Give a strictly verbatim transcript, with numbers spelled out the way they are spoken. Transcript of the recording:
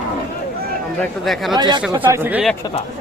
আমরা একটু দেখানোর চেষ্টা করছি আপনাদের। একসাথে।